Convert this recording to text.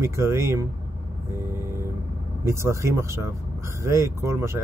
עיקריים נצרכים עכשיו, אחרי כל מה שהיה.